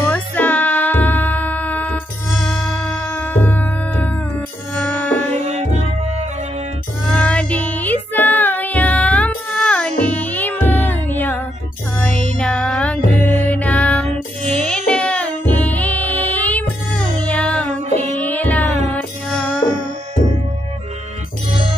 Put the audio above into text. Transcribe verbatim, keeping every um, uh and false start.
Madi saya madi मैया हायना गोनां बे नोंनि मैया खेलाया।